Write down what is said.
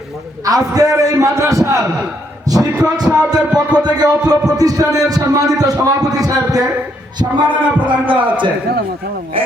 আজকের এই মাদ্রাসার শিক্ষক সাহেবদের পক্ষ থেকে অত্র প্রতিষ্ঠানের সম্মানিত সভাপতি সাহেবকে সম্মাননা প্রদান করা হচ্ছে।